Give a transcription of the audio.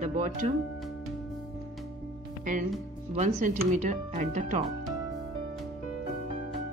The bottom and 1 centimeter at the top.